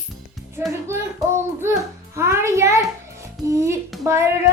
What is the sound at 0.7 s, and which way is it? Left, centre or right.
Child singing, centre.